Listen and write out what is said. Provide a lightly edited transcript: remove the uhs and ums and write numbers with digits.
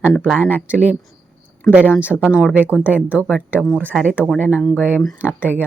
ನನ್ನ plan actually ಬೇರೆ ಒಂದು ಸ್ವಲ್ಪ ನೋಡಬೇಕು ಅಂತ ಇದ್ದು, ಬಟ್ ಮೂರು ಸ್ಯಾರಿ ತೊಗೊಂಡೆ ನನಗೆ, ಅತ್ತೆಗೆ.